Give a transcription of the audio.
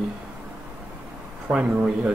primary